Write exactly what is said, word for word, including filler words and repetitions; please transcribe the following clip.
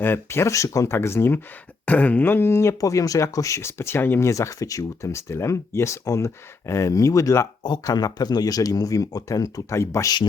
Pierwszy kontakt z nim, no nie powiem, że jakoś specjalnie mnie zachwycił tym stylem. Jest on miły dla oka na pewno, jeżeli mówimy o ten tutaj baśniowy.